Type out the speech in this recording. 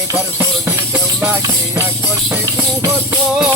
ঘর সবি দেউলা গিয়া কলসি কুহতো।